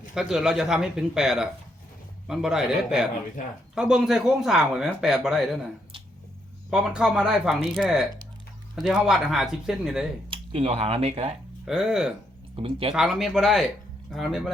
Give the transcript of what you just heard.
ถ้าเกิดเราจะทำให้ถึง8อ่ะ มันบ่ได้เด้8 ถ้าเบิ่งใส่โครงสร้างไว้ไหม8บ่ได้เด้อนะ พอมันเข้ามาได้ฝั่งนี้แค่ มันจะเขาวัด50 เส้นนี่เลย ขึ้นเราหางละเมตรก็ได้ เออ ก็เป็น7 ทางละเมตรบ่ได้ทางละเมตรบ่ได้